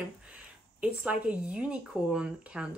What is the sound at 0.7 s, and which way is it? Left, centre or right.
A woman's voice, centre.